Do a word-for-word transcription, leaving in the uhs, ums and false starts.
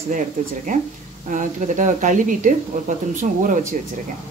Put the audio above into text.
தான் எடுத்து வச்சுருக்கேன். கிட்டத்தட்ட கழுவிட்டு ஒரு பத்து நிமிஷம் ஊற வச்சு வச்சுருக்கேன்.